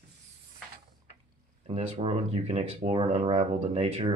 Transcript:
In this world, you can explore and unravel the nature